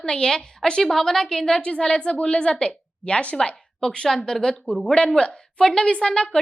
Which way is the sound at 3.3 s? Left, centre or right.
Centre.